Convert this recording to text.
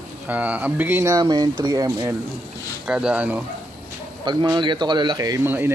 Ang bigay namin 3 ml kada ano. Pag mga geto kalalaki, yung mga ina.